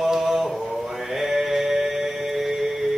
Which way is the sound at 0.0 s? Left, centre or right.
Centre.